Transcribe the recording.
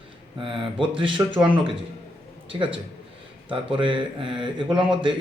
3254 KG, ঠিক আছে। তারপরে এগুলোর মধ্যে।